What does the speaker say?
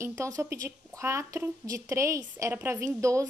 Então, se eu pedir 4 de 3, era pra vir 12.